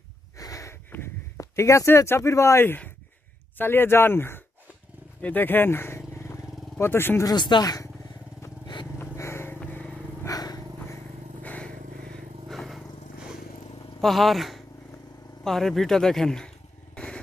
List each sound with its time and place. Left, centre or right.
0.4 s a sound: left
1.4 s speech: left
5.2 s vehicle: left
7.2 s speech: left
9.1 s vehicle: left
9.7 s vehicle: left
10.2 s vehicle: left
11.4 s vehicle: left
12.4 s a sound: centre
14.0 s speech: centre
15.4 s a sound: centre